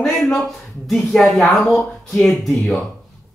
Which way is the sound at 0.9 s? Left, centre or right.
Centre.